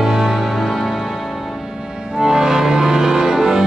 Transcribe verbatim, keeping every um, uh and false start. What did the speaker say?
(no speech)